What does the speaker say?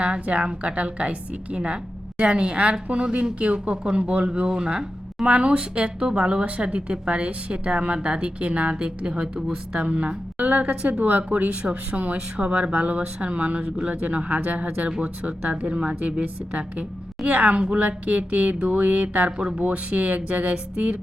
না যে আম কাঁঠাল খাইছি কি না জানি, আর কোনোদিন কেউ কখন বলবেও না। মানুষ এত ভালোবাসা দিতে পারে সেটা আমার দাদিকে না দেখলে হয়তো বুঝতাম না। আল্লাহর কাছে দোয়া করি সব সময় সবার ভালোবাসার মানুষগুলো যেন হাজার হাজার বছর তাদের মাঝে বেঁচে থাকে। আমগুলা কেটে ধুয়ে তারপর বসে এক জায়গায় স্থির।